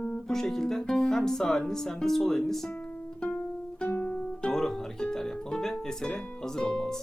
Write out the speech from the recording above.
Bu şekilde hem sağ eliniz hem de sol eliniz doğru hareketler yapmalı ve esere hazır olmalısınız.